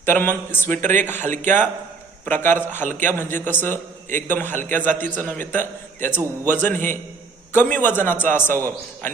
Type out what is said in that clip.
तर मग स्वेटर एक हलक्या प्रकार, हलक्या म्हणजे कसं, एकदम हलक्या जातीचं नव्हे, तर त्याचं वजन हे कमी वजनाचं असावं आणि.